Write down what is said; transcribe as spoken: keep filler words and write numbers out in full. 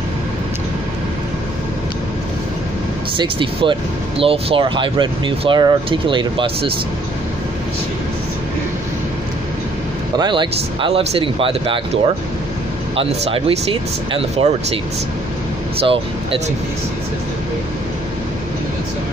sixty foot low floor hybrid New Flyer articulated buses. But I like I love sitting by the back door on the sideways seats and the forward seats. So it's I like these seats because they're big.